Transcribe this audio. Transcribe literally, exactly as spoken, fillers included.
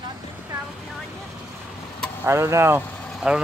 Not doing the paddles behind you? I don't know. I don't know.